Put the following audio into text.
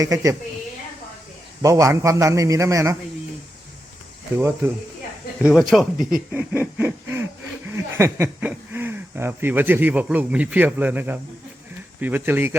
ไข้เจ็บ เบาหวานความดันไม่มีนะแม่นะ ไม่มี ถือว่าโชคดี พี่วัชรีบอกลูกมีเพียบเลยนะครับ พี่วัชรีก็